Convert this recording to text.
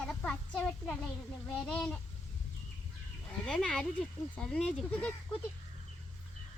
പച്ചവെട്ടിലല്ല ഇരുന്ന് വരേനെ. വരേനെ ആര് ചിക്കും? ശരണ്യ ചിക്കും. കുത്തി.